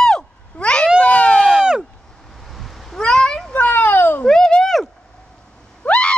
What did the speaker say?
Rainbow! Rainbow! Woohoo!